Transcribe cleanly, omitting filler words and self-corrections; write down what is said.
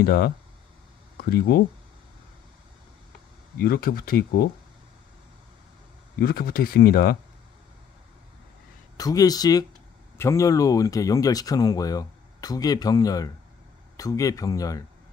그리고 이렇게 붙어 있고 이렇게 붙어 있습니다. 두 개씩 병렬로 이렇게 연결시켜 놓은 거예요. 두 개 병렬, 두 개 병렬.